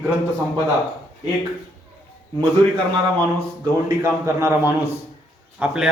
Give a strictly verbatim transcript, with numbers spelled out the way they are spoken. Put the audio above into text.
ग्रंथसंपदा एक मजुरी करणारा माणूस, गवंडी काम करणारा माणूस आपल्या.